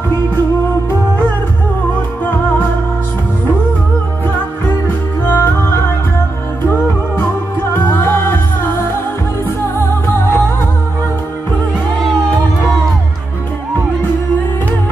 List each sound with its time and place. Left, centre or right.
2.2 s music: left
4.8 s music: left
7.7 s music: left